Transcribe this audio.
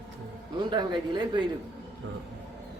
மூன்றாம் கைதியிலே போயிருக்கு.